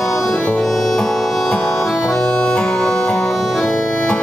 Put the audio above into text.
(no speech)